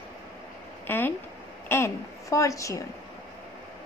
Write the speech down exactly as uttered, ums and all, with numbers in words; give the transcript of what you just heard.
And N, fortune.